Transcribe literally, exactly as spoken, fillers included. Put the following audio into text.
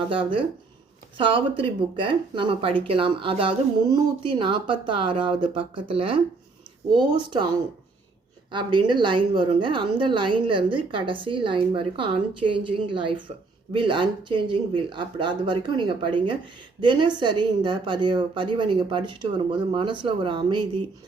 அதாவது சாவித்திரி புக்கை நம்ம படிக்கலாம். அதாவது முந்நூற்றி நாற்பத்தாறாவது பக்கத்தில் ஓ ஸ்ட்ராங் அப்படின்னு லைன் வருங்க. அந்த லைன்லேருந்து கடைசி லைன் வரைக்கும் unchanging life will, unchanging will அப்படி அது வரைக்கும் நீங்கள் படிங்க. தினசரி இந்த பதிவு பதிவை நீங்கள் படிச்சுட்டு வரும்போது மனசில் ஒரு அமைதி.